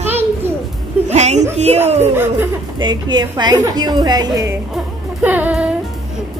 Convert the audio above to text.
Thank you. Thank you. देखिए thank you है ये।